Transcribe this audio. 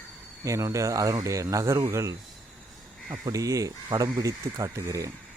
அதனுடைய நகர்வுகள் அப்படியே படம் பிடித்து காட்டுகிறேன்.